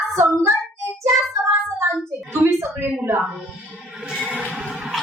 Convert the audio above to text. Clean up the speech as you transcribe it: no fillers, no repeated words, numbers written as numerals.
संघटनेच्या सभासदांचे तुम्ही सगळे मुलं आहात.